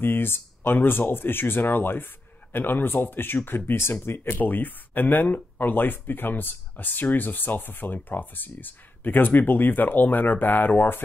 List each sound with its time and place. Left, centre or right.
0.0 s speech: left